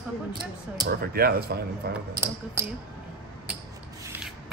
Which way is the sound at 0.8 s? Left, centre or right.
Right.